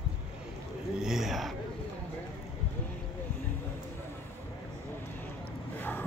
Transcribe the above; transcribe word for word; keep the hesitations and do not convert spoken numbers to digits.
Yeah.